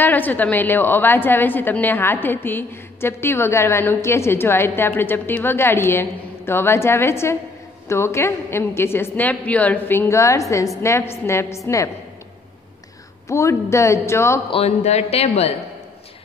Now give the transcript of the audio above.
વગાડો છો તમે એટલે અવાજ આવે છે. તમને હાથેથી ચપટી વગાડવાનું કહે છે. જો આ રીતે આપણે ચપટી વગાડીએ તો અવાજ આવે છે. તો કે એમ કે છે, "Snap your fingers and snap, snap, snap. Put the chalk on the table."